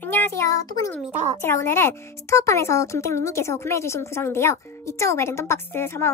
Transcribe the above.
안녕하세요, 또고닝입니다. 제가 오늘은 스토어팜에서 김택민님께서 구매해주신 구성인데요. 2.5배 랜덤박스 4만원.